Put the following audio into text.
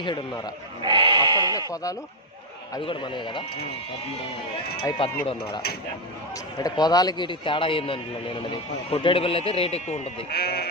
17.5. అక్కడ ఉండే కొదాలు అవి కూడా మనమే కదా? అవి 13.5. అంటే కొదాలకి వీటికి తేడా ఏందంటే నేను అనేది, పొట్టేడు పిల్ల అయితే రేట్ ఎక్కువ ఉంటుంది.